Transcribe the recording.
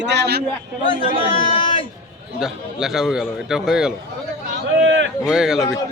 যা, লেখা হয়ে গেল, এটা হয়ে গেল, হয়ে গেল বিক্রি।